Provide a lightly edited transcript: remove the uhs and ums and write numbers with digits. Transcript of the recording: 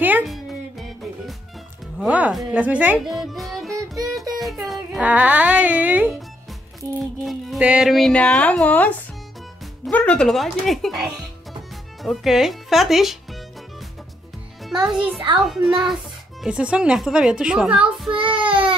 Hier. Oh, lass mich sehen. Ay. Terminamos. Pero no te lo doy. Ok, fertig. Mama, sie ist auch nass. Esos son nass todavía tu Schwamm. Muss aufhören.